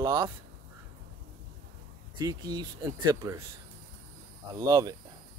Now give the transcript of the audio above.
Loft, tikis and tipplers. I love it.